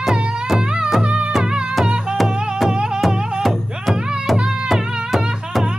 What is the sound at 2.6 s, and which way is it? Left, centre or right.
Music, right.